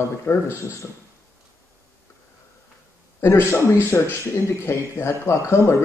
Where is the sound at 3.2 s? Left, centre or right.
Left.